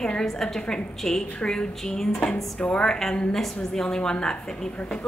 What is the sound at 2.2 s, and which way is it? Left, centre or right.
Speech, left.